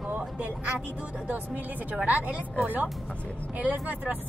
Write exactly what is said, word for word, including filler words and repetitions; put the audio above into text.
Del Attitude dos mil dieciocho, ¿verdad? Él es Polo. Así es. Él es nuestro asesor.